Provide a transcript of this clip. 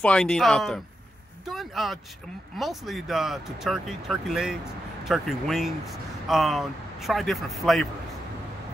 Finding out there? Doing mostly to turkey legs, turkey wings. Try different flavors.